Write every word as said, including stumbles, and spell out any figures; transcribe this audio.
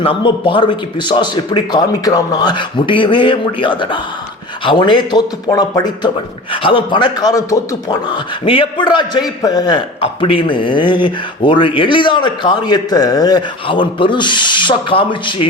நம்ம பார்வைக்கு பிசாசு எப்படி காமிக்கிறான்னா, முடியவே முடியாதடா, அவனே தோத்து போனா, படித்தவன் அவன் பணக்காரன் தோத்து போனா, நீ எப்படிடா ஜெயிப்ப அப்படின்னு ஒரு எளிதான காரியத்தை அவன் பெருசா காமிச்சு.